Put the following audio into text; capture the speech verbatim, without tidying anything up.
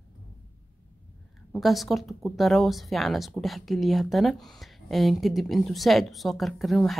Markaas sokorta ku daro, si fiican isku dhexgeliya haddana. Kadib intuu saa-id usoo karkarin waxaa.